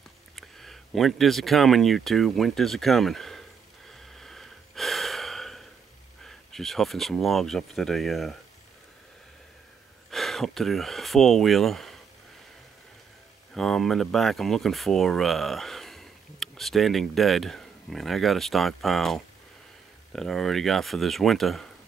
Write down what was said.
Winter's a coming, YouTube. Winter's a coming. Just huffing some logs up to the four-wheeler. In the back, I'm looking for standing dead. I mean, I got a stockpile that I already got for this winter.